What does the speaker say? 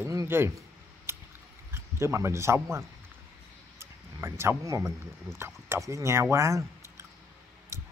Chứ mà mình sống á, mình sống mà mình cọc với nhau quá.